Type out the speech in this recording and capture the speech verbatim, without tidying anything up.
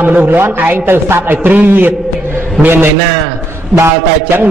មនុស្សលាន់ឯងទៅសត្វឲ្យព្រាតមានឯណាដល់តែចឹង។